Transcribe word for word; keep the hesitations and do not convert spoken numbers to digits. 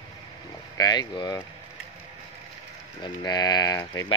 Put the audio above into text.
Một trái của mình phải bán.